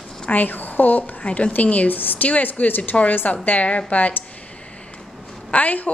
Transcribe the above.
I hope, I don't think it's still as good as tutorials out there, but I hope.